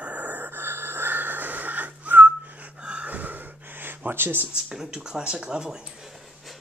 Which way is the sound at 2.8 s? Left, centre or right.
Right.